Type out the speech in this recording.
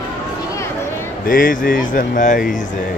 This is amazing.